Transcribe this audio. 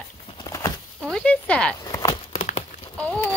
What is that? Oh.